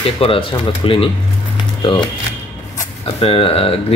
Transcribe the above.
Check করা আছে, আমরা খুলিনি। তো আপনার।